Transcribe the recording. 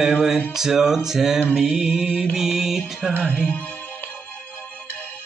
とてみたい。